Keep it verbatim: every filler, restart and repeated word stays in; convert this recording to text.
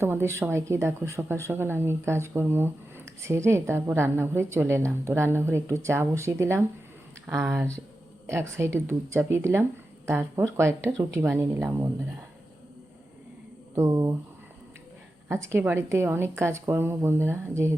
তোমাদের সবাইকে। দেখো, সকাল সকাল আমি কাজকর্ম সেরে তারপর রান্নাঘরে চলে এলাম। তো রান্নাঘরে একটু চা বসিয়ে দিলাম আর এক সাইডে দুধ চাপিয়ে দিলাম, তারপর কয়েকটা রুটি বানিয়ে নিলাম বন্ধুরা। তো আজকে বাড়িতে অনেক কাজকর্ম বন্ধুরা, যেহেতু।